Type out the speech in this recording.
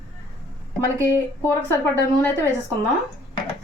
మనకి కూరకు సరిపడ్డ నూనె అయితే వేసేసుకుందాం.